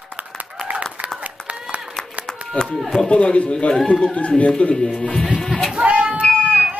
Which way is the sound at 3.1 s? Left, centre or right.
Left.